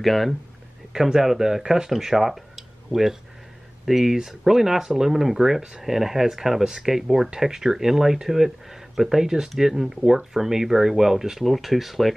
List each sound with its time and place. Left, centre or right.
0.0 s speech: centre
0.9 s speech: centre
11.4 s speech: centre